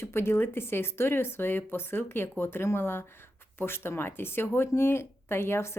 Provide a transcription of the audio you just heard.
Поділитися історією своєї посилки, яку отримала в поштоматі сьогодні. Та я все.